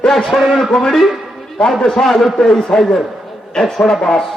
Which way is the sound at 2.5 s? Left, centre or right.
Centre.